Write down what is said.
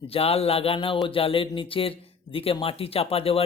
জাল লাগানো ও জালের নিচের দিকে মাটি চাপা দেওয়ার।